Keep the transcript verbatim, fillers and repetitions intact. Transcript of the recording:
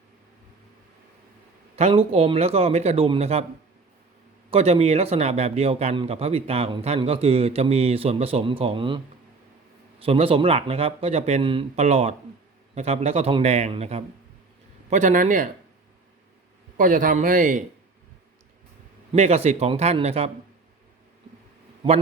ทั้งลูกอมแล้วก็เม็ดกระดุมนะครับ ก็จะมีลักษณะแบบเดียวกันกับพระปิดตาของท่านก็คือจะมีส่วนผสมของ ส่วนผสมหลักนะครับ ก็จะเป็นประหลอด นะครับ แล้วก็ทองแดงนะครับ เพราะฉะนั้นเนี่ย ก็จะทำให้ เมฆสิทธิ์ของท่านนะครับ